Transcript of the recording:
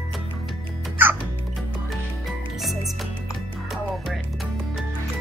This says all over it.